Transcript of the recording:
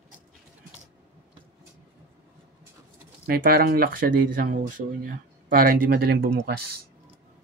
May parang lock siya dito sa nguso niya para hindi madaling bumukas.